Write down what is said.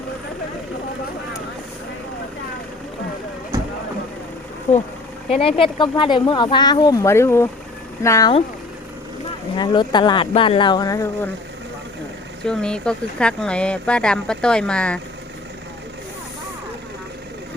ผู้เห็นไอ้เพชรก็พาเดี๋ยวมือเอาผ้าห่มมาดิผู้หนาว นะคะรถตลาดบ้านเรานะทุกคน ช่วงนี้ก็คึกคักหน่อยป้าดำป้าต้อยมา